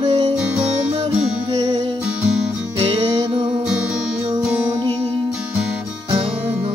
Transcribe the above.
れはまるで絵のように。あの。